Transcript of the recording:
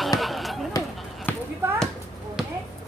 Ganun. O, di ba? O, next.